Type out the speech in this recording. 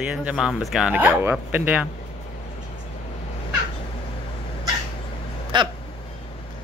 And Mama's gonna go up and down. Up.